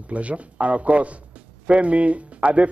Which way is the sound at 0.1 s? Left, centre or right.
Right.